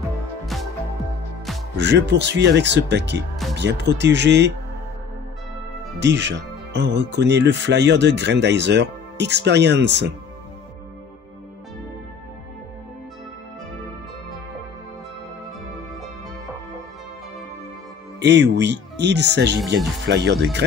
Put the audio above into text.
Je poursuis avec ce paquet bien protégé. Déjà, on reconnaît le flyer de Grendizer Experience. Et oui, il s'agit bien du flyer de